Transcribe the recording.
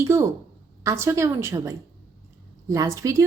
গো, আছো কেমন সবাই? Last video.